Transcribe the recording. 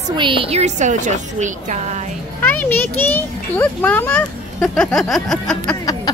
Sweet. You're such a sweet guy. Hi, Mickey. Look, Mama.